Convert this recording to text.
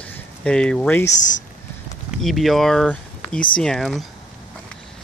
A race EBR ECM.